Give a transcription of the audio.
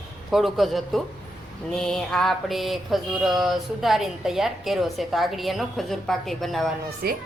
થોડુંક જ હતું. ને આ આપણે ખજૂર સુધારીને તૈયાર કર્યો છે. તો આગળ એનો ખજૂર પાકે બનાવવાનો છે.